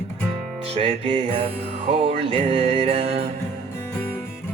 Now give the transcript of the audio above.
Trzepie jak cholera.